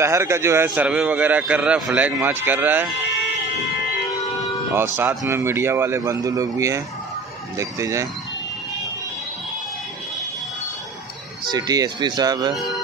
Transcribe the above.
शहर का जो है सर्वे वगैरह कर रहा है, फ्लैग मार्च कर रहा है और साथ में मीडिया वाले बंधु लोग भी हैं, देखते जाएं। सिटी एसपी साहब है।